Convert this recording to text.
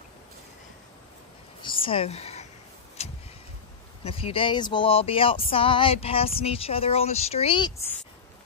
So in a few days, we'll all be outside passing each other on the streets.